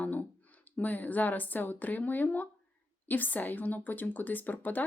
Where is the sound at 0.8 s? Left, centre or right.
Left.